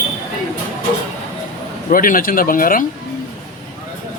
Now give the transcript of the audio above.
రోటీ నచ్చిందా బంగారం?